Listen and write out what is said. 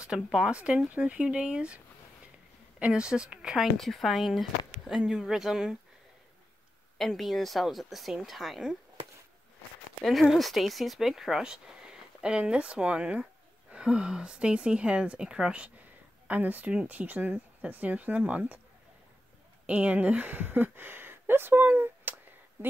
To Boston for a few days, and it's just trying to find a new rhythm and be themselves at the same time. Then there was Stacy's big crush, and in this one, Stacy has a crush on the student teacher that students for the month, and this one,